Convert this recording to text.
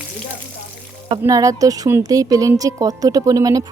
আপনারা তো শুনতেই পেলেন যে কতটা পরিমাণে।